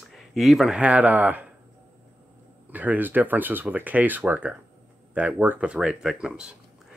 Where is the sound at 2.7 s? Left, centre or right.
Right.